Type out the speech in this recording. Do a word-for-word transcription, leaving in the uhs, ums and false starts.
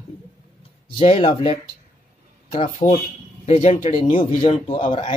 J. Lovelett Crawford presented a new vision to our.